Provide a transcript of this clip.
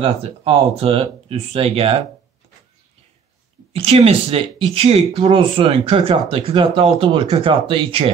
6 üstə gəl. 2 misli 2 vurulsun kök altı, kök altı 6 vur, kök altı 2.